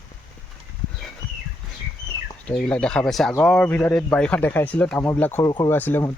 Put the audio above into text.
তো এইবিলাক দেখা পাইছে, আগৰ ভিডিঅ'ত বাৰীখন দেখাইছিলোঁ, তামোলবিলাক সৰু সৰু আছিলে।